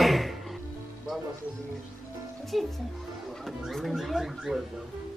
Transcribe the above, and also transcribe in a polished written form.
Баба, що думаєш? Цица.